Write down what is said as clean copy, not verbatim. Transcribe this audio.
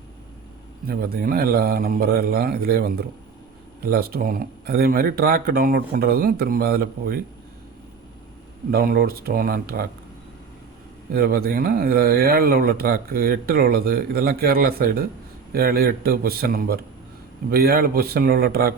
இங்கே பார்த்தீங்கன்னா எல்லா நம்பரும் எல்லாம் இதிலே வந்துடும், எல்லா ஸ்டோனும். அதே மாதிரி ட்ராக் டவுன்லோட் பண்ணுறதும் திரும்ப அதில் போய் download stone and track. இதில் பார்த்தீங்கன்னா இதில் 7இல் உள்ள ட்ராக்கு, 8இல் உள்ளது, இதெல்லாம் கேரளா side 7 8 position number. இப்போ 7 பொசிஷனில் உள்ள ட்ராக்.